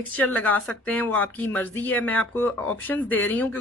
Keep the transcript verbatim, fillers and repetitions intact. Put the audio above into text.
Mixture लगा सकते हैं, वो आपकी मर्जी है। मैं आपको ऑप्शंस दे रही हूँ।